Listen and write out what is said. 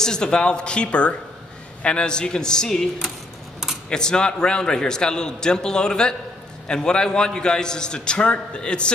This is the valve keeper, and as you can see, it's not round right here. It's got a little dimple out of it. And what I want you guys is to turn, it's